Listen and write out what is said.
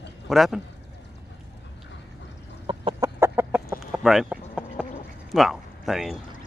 What happened? Right. Well, I mean,